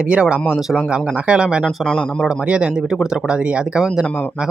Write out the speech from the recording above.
வீராவோட அம்மா வந்து சொல்லுவாங்க, அவங்க நகையெல்லாம் வேண்டாம்னு சொன்னாலும் நம்மளோட மரியாதை வந்து விட்டு கொடுத்துடக்கூடாது, அதுக்காக வந்து நம்ம நகை.